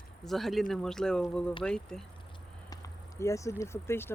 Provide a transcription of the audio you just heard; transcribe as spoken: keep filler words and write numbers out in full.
Взагалі неможливо було вийти. Я сьогодні фактично.